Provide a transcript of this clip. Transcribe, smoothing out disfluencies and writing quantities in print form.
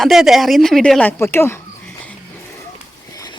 അതെ അതെ, അറിയുന്ന വീടുകളാ, പൊയ്ക്കോ.